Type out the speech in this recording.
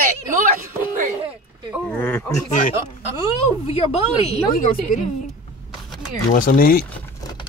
Move out the way. Move your booty. No, he gonna spit in you. You want something to eat?